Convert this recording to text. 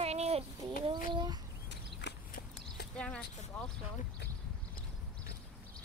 Any would be over there? There I'm at the ball field.